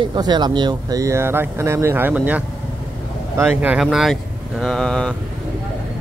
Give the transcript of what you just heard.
Có xe làm nhiều thì đây anh em liên hệ mình nha. Đây ngày hôm nay.